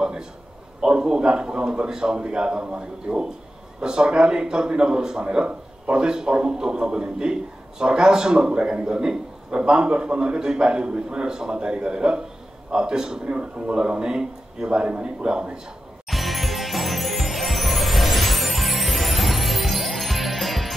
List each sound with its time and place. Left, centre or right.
0.0 s a sound: centre
0.7 s a man's voice: right
16.1 s music: centre